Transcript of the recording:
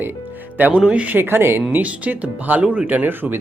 তেমনই সেখানে নিশ্চিত ভালো রিটার্নের সুবিধা।